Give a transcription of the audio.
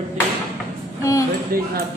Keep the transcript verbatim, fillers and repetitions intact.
Mm. Birthday happy.